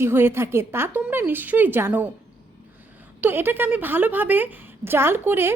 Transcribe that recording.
হয়ে থাকে, তা তোমরা নিশ্চয়ই জানো। তো এটাকে আমি ভালোভাবে জাল করে।